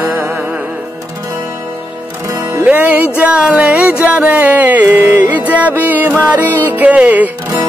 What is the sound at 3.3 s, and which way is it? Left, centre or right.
Music, centre.